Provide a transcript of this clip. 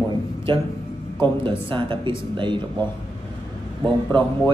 អញ្ចឹងកុំដោយសារតែពាក្យសម្ដីរបស់បងប្រុសមួយ។